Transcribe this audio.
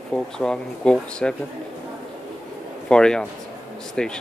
Volkswagen Golf 7 variant station.